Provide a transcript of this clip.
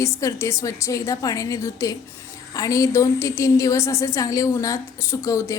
करते, स्वच्छ एकदा पाण्याने धुते आणि 2 ते 3 दिवस असं चांगले उन्हात सुकवते.